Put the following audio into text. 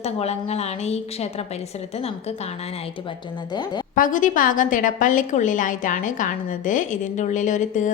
കുളങ്ങളാണ് ഈ ക്ഷേത്ര പരിസരത്ത് നമുക്ക് കാണാനായിട്ട് പറ്റുന്നത്. പകുതി ഭാഗം തിടപ്പള്ളിക്കുള്ളിലായിട്ടാണ് കാണുന്നത്. ഇതിന്റെ ഉള്ളിൽ ഒരു